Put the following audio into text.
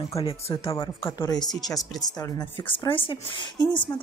Коллекцию товаров, которая сейчас представлена в Фикс Прайсе. И несмотря